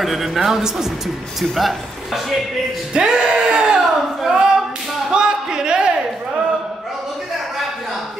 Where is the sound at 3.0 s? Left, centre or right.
Centre.